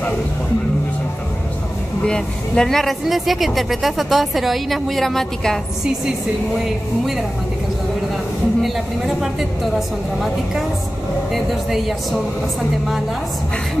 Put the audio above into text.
Por preludios e interludios también. Bien. Lorena, recién decías que interpretás a todas heroínas muy dramáticas. Sí, muy, muy dramáticas, la verdad. En la primera parte todas son dramáticas, dos de ellas son bastante malas.